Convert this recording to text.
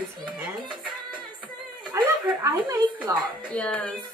Her hands. I love her eye makeup. Yes.